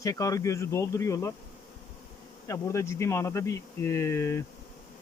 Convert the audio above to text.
Erkek arı gözü dolduruyorlar. Ya burada ciddi manada bir